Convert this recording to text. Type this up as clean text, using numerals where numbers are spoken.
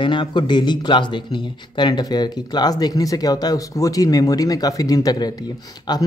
लेना है, आपको डेली क्लास देखनी है करंट अफेयर की। क्लास देखने से क्या होता है, वो चीज़ मेमोरी में काफ़ी दिन तक रहती है। आपने।